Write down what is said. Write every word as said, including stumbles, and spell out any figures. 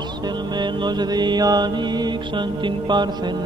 Ελμένος διανοίξαν την παρθενία.